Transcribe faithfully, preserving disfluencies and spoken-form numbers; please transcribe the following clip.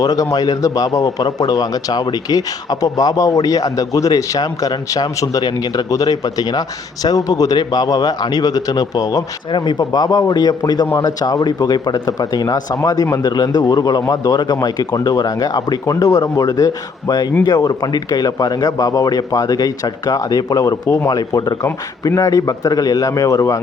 துவாரகமாயிலிருந்து பாபாவை புறப்படுவாங்க சாவடிக்கு. அப்போ பாபாவுடைய அந்த குதிரை ஷாம் கரன் ஷாம் சுந்தர் என்கின்ற குதிரை பார்த்தீங்கன்னா சிவப்பு குதிரை பாபாவை அணிவகுத்துன்னு போகும். சரி, இப்போ பாபாவுடைய புனிதமான சாவடி புகைப்படத்தை பார்த்தீங்கன்னா சமாதி மந்திரிலேருந்து ஊர்வலமாக தோரகமாய்க்கு கொண்டு வராங்க. அப்படி கொண்டு வரும் பொழுது இங்கே ஒரு பண்டிட் கையில் பாருங்கள் பாபாவுடைய பாதுகை, சட்கா, அதே போல் ஒரு பூ மாலை போட்டிருக்கோம். பின்னாடி பக்தர்கள் எல்லாமே வருவாங்க.